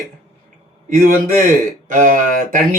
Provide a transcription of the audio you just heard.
இது வந்து தண்ணி.